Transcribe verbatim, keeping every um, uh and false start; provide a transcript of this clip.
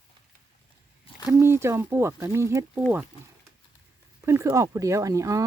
คันมีจอมปลวกก็มีเฮ็ดปวก เพิ่นคือออกผู้เดียวอันนี้อ๋อ